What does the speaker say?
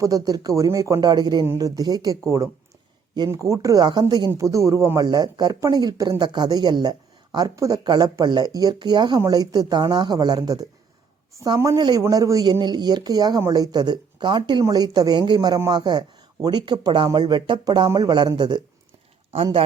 அற்புதத்திற்கு உரிமை கொண்டாடுகிறேன் என்று திகைக்கக்கூடும். என் கூற்று அகந்தையின் புது உருவமல்ல, கற்பனையில் பிறந்த கதையல்ல, அற்புத கலப்பல்ல, இயற்கையாக முளைத்து தானாக வளர்ந்தது. சமநிலை உணர்வு என்னில் இயற்கையாக முளைத்தது. காட்டில் முளைத்த வேங்கை மரமாக ஒடிக்கப்படாமல் வெட்டப்படாமல் வளர்ந்தது. அந்த